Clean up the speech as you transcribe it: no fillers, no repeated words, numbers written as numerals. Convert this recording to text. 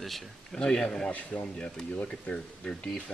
This year. I know you haven't watched film yet, but you look at their defense.